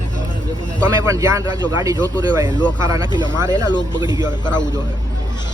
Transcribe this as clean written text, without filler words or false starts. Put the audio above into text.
તમે પણ ધ્યાન રાખજો, ગાડી જોતું રહેવાય, લોક ખારા નાખી લો. મારે એલા લોક બગડી ગયો, હવે કરાવવું જોઈએ.